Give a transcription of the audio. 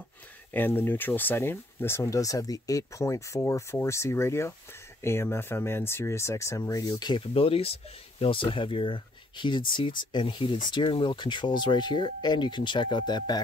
and the neutral setting. This one does have the 8.4 4C radio, AM, FM, and Sirius XM radio capabilities. You also have your heated seats and heated steering wheel controls right here, and you can check out that back.